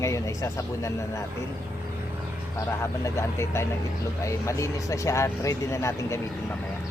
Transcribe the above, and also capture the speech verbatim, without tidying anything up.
Ngayon ay sasabunan na natin para habang nag-aantay tayo ng itlog ay malinis na siya at ready na natin gamitin mamaya.